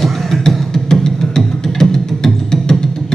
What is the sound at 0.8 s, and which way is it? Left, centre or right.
Music, centre.